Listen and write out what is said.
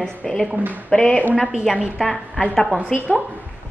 Le compré una pijamita al taponcito.